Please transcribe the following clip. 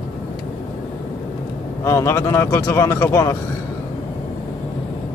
O, nawet na nakolcowanych oponach.